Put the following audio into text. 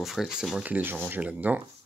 Coffret, c'est moi qui les ai rangés là-dedans.